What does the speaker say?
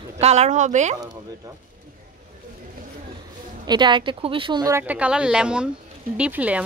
Colour হবে। এটা একটা খুবই সুন্দর একটা colour, lemon, deep.